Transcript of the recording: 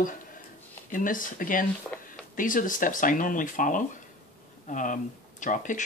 In this, again, these are the steps I normally follow. Draw a picture.